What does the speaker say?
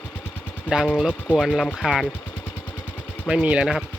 ดังรบกวนรำคาญ ไม่มีแล้วนะครับ